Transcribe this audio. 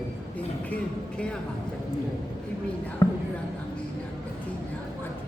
သင်္ခင်း ခင်းရမှာ။ ဣမိနာ ဥဒရသံဃေန ကထိန